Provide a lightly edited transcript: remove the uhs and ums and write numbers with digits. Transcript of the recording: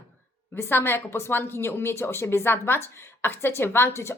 Wy same jako posłanki nie umiecie o siebie zadbać, a chcecie walczyć.